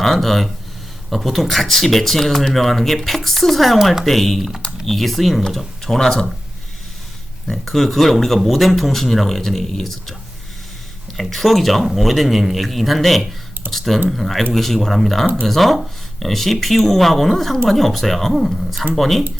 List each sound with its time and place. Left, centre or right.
0.0 s speech: centre
7.4 s speech: centre
11.2 s speech: centre